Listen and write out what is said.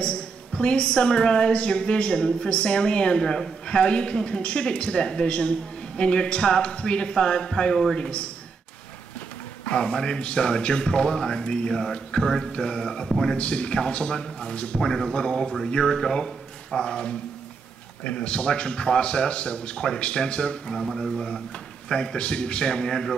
Please summarize your vision for San Leandro, how you can contribute to that vision, and your top 3 to 5 priorities. My name's Jim Prolla. I'm the current appointed city councilman. I was appointed a little over a year ago in a selection process that was quite extensive, and I want to thank the city of San Leandro.